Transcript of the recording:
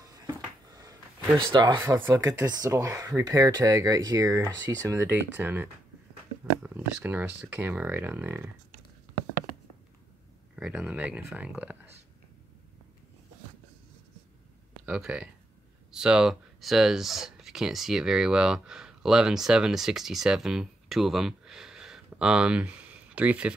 First off, let's look at this little repair tag right here. See some of the dates on it. I'm just going to rest the camera right on there. Right on the magnifying glass. Okay. So, it says, if you can't see it very well, 11/7 to 67, two of them. 350.